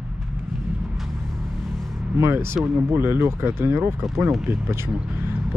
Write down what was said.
Мы сегодня более легкая тренировка. Понял, Петь, почему?